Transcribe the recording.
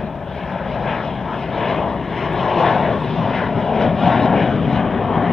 (no speech)